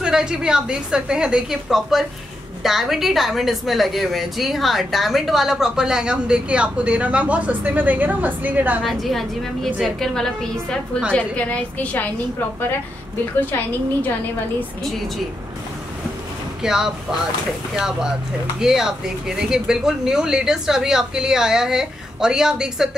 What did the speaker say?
Variety भी आप देख सकते हैं। देखिए प्रॉपर डायमंड ही डायमंड इसमें लगे हुए हैं। जी हाँ, डायमंड वाला प्रॉपर लहंगा हम देखिए आपको दे रहे हैं मैम, बहुत सस्ते में देंगे ना हम असली के डायमंड। हाँ जी, हाँ जी मैम, ये जरकन वाला पीस है, फुल जरकन है, इसकी शाइनिंग प्रॉपर है, बिल्कुल शाइनिंग नहीं जाने वाली इसकी। जी जी, क्या बात है, क्या बात है। ये आप देखिए, देखिए बिल्कुल न्यू लेटेस्ट अभी आपके लिए आया है। और ये आप देख सकते